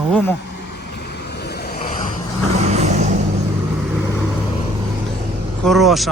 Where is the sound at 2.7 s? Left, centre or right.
Centre.